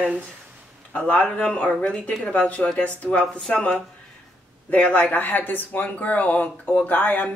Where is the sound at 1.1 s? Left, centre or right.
Left.